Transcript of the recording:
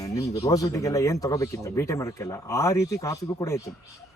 ನಿಮ್ಗೆ ರೋಸ್ ವುಡ್ಡಿಗೆಲ್ಲ ಏನು ತಗೋಬೇಕಿತ್ತು ಬೀಟೆ ಮರಕ್ಕೆಲ್ಲ, ಆ ರೀತಿ ಕಾಫಿಗೂ ಕೂಡ ಇತ್ತು.